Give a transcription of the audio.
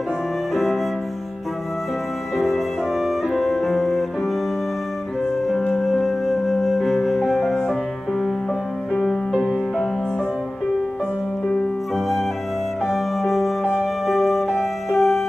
(no speech)